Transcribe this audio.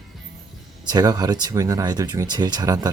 제가 가르치고 있는 아이들 중에 제일 잘한다.